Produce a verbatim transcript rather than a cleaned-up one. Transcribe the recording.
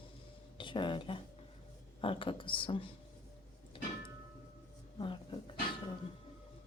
Şöyle arka kısım, arka kısım.